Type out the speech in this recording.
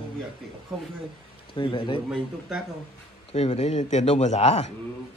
Công việc thì cũng không thuê. Thuê về đấy. Một mình túc tác thôi. Thuê về đấy tiền đâu mà giá à? Ừ.